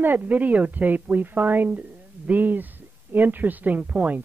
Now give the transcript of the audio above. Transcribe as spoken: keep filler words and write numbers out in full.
That videotape, we find these interesting points.